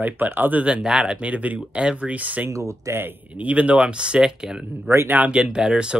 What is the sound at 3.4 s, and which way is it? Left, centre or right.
Speech, right.